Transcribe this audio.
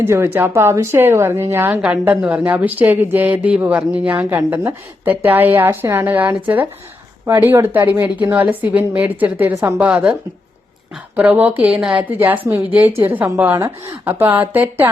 ചോദിച്ചു. അപ്പൊ അഭിഷേക് പറഞ്ഞു ഞാൻ കണ്ടെന്ന് പറഞ്ഞു. അഭിഷേക് ജയദീപ് പറഞ്ഞു ഞാൻ കണ്ടെന്ന്. തെറ്റായ ആക്ഷനാണ് കാണിച്ചത്. വടി കൊടുത്തടി മേടിക്കുന്ന പോലെ സിബിൻ മേടിച്ചെടുത്തൊരു സംഭവം. അത് പ്രൊവോക്ക് ചെയ്യുന്ന കാര്യത്തിൽ ജാസ്മിൻ വിജയിച്ചൊരു സംഭവമാണ്. അപ്പൊ ആ തെറ്റാണ്.